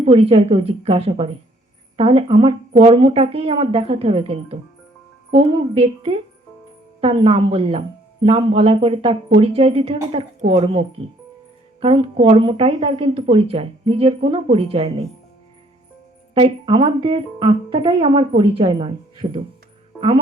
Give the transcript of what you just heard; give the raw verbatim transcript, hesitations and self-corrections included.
পরিচয় কেউ জিজ্ঞাসা করে, তাহলে আমার কর্মটাকেই আমার দেখাতে হবে। কিন্তু অমুক ব্যক্তি, তার নাম বললাম, নাম বলার পরে তার পরিচয় দিতে হবে, তার কর্ম কী। কারণ কর্মটাই তার কিন্তু পরিচয়, নিজের কোনো পরিচয় নেই। তাই আমাদের আত্মাটাই আমার পরিচয় নয় শুধু। আমার।